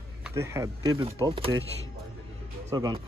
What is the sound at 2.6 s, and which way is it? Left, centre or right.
Speech, centre.